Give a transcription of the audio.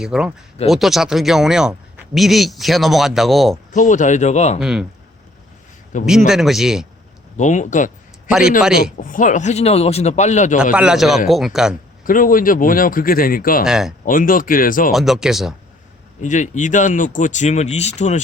그럼 그러니까 오토 같은 경우는요, 미리 이렇게 넘어간다고. 터보 자이저가 그러니까 무슨 민다는 거지. 너무 그러니까 빨리, 빨리. 회전력이 훨씬 더 빨라져. 빨라져 갖고 그러니까. 그리고 이제 뭐냐면 그렇게 되니까 언덕길에서 언덕에서 이제 2단 놓고 짐을 20톤을.